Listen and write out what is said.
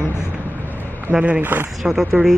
Ang dami namin coins. Shout out to Ray.